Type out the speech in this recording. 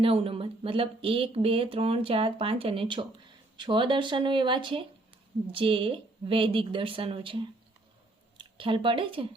9 number, મતલબ 1, 2, 3, 4, 5 અને 6. 6 દર્શનો એવા છે જે વૈદિક દર્શનો છે. ખ્યાલ પડે છે?